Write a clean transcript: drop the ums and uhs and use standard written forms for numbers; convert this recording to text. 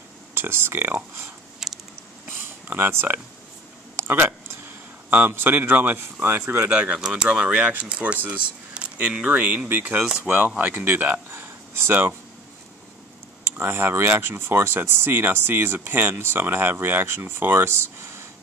To scale on that side. Okay, so I need to draw my free body diagram. I'm going to draw my reaction forces in green because, well, I can do that. So I have a reaction force at C. Now C is a pin, so I'm going to have reaction force